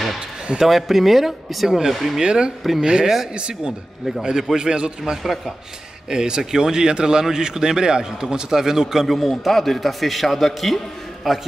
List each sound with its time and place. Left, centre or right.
0.6 s a man's voice: centre
2.2 s speech: right
9.0 s a man's voice: centre